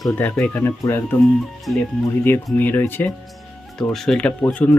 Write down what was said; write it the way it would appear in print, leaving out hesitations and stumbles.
তো দেখো এখানে পুরো একদম লেপ মুড়ি দিয়ে ঘুমিয়ে রয়েছে। তো ওর শরীরটা প্রচণ্ড।